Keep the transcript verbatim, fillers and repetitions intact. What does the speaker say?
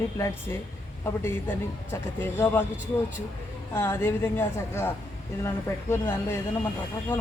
ప్లాంట్సే కాబట్టి దాన్ని చక్కగా తీగగా పాకించుకోవచ్చు. అదేవిధంగా చక్కగా ఇది నన్ను పెట్టుకొని దానిలో ఏదైనా మన రకరకాల.